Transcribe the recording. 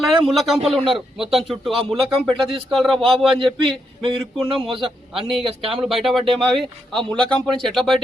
ముళ్ళకంపలు ఉన్నారు మొత్తం చుట్టూ. ఆ ముళ్ళకంప ఎట్లా తీసుకోవాలరా బాబు అని చెప్పి మేము ఇరుక్కున్నాం. మోసం అన్ని ఇక స్కాములు బయటపడ్డాయి మావి. ఆ ముళ్ళకంప నుంచి ఎట్లా బయట.